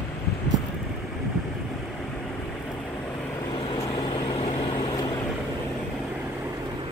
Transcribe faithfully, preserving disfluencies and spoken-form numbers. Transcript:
(no speech)